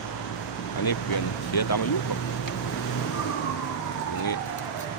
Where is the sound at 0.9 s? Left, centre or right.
Left.